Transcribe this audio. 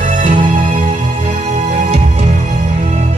(no speech)